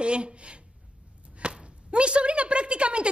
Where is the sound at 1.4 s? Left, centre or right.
Right.